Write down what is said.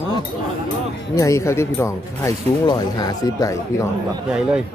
ใหญ่ครับที่พี่น้องให้สูง150ได้พี่น้องบักใหญ่เลย